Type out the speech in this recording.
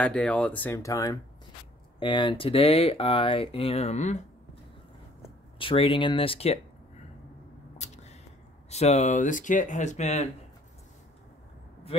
Bad day all at the same time. And today I am trading in this kit. So this kit has been